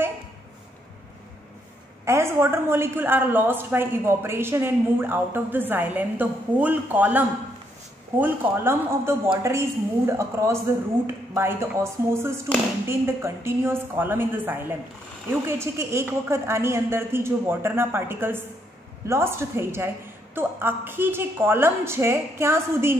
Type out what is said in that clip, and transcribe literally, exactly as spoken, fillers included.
As water molecule are lost by evaporation and moved out of the xylem, the whole column whole column of the water is moved across the root by the osmosis to maintain the continuous column in the xylem. એવું કહે છે કે એક વખત આની અંદરથી જો વોટરના particles lost થઈ જાય તો આખી જે કોલમ છે ક્યાં સુધી?